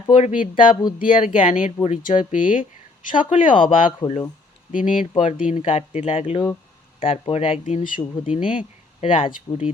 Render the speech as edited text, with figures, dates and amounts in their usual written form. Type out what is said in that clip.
তারপর বিদ্যা বুদ্ধি আর জ্ঞানের পরিচয় পেয়ে সকলে অবাক হলো। দিনের পর দিন কাটতে লাগলো। তারপর একদিন শুভ দিনে রাজপুরী।